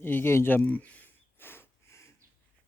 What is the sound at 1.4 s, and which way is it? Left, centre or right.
Snort, left.